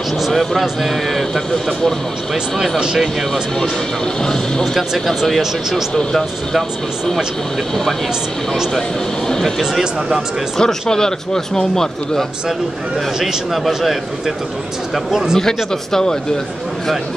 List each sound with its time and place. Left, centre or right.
0.3 s speech: centre
2.5 s speech: centre
4.2 s speech: centre
4.7 s speech: centre
5.4 s speech: centre
5.9 s speech: centre
9.6 s speech: centre
10.6 s speech: centre
13.2 s speech: centre
15.3 s speech: centre